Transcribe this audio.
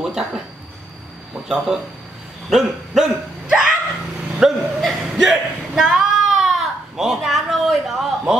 Chắc này. Một giọt thôi. Đừng, đừng. Đừng. Yeah. Đó. Mô. Ra rồi đó. Mô.